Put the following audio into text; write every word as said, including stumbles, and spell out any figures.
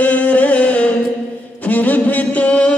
फिर भी तो।